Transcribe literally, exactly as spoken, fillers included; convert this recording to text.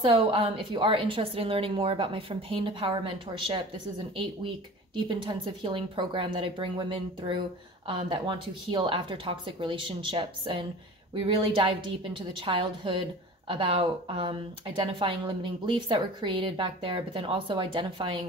So um, if you are interested in learning more about my From Pain to Power mentorship, this is an eight-week deep intensive healing program that I bring women through um, that want to heal after toxic relationships. And we really dive deep into the childhood about um, identifying limiting beliefs that were created back there, but then also identifying